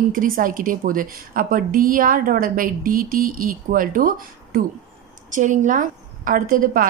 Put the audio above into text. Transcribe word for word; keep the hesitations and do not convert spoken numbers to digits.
Increase ஆகிக்கிட்டே போகுது. அப்போ dr divided by dt equal to two. சரிங்களா? அடுத்தது.